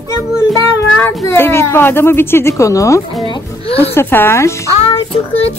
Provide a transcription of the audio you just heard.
Bundan vardı. Evet vardı ama bitirdik onu. Evet. Bu sefer. Aa, çikolata.